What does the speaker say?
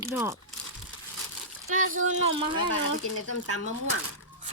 ดอก แม่ซื้อนมมาให้หนู ไปกินในส้มตำมะม่วง